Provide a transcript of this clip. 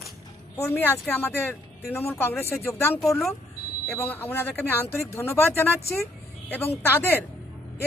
কর্মী আজকে আমাদের তৃণমূল কংগ্রেসে যোগদান করলো এবং ওনাদেরকে আমি আন্তরিক ধন্যবাদ জানাচ্ছি এবং তাদের।